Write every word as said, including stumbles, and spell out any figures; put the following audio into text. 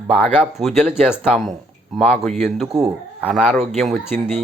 బాగా పూజలు చేస్తాము. మాకు ఎందుకు అనారోగ్యం వచ్చింది?